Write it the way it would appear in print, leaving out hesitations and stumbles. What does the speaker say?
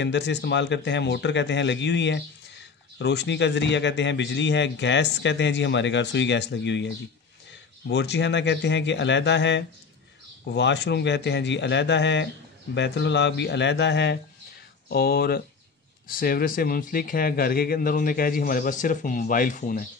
अंदर से इस्तेमाल करते हैं। मोटर कहते हैं लगी हुई है। रोशनी का ज़रिया कहते हैं बिजली है। गैस कहते हैं जी हमारे घर सुई गैस लगी हुई है जी। बोर्ची खाना कहते हैं कि अलहदा है। वाशरूम कहते हैं जी अलहदा है। बैतुल भी अलहदा है और सेवरेज से मुंसलिक है। घर के अंदर उन्होंने कहा जी हमारे पास सिर्फ मोबाइल फ़ोन है।